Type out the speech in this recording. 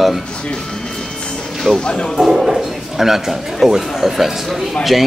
Oh, I'm not drunk. Oh, with our friends. Jane.